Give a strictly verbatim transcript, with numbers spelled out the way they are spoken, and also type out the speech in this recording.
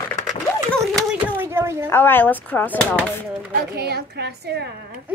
All right, let's cross it off. Okay, I'll cross her off.